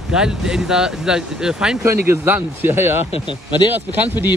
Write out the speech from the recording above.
Geil, dieser feinkörnige Sand, ja, ja. Madeira ist bekannt für die